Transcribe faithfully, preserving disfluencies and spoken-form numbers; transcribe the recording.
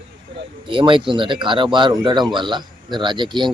ఏమవుతుందంటే కారోబార్ ఉండడం వల్ల రాజకీయంగా.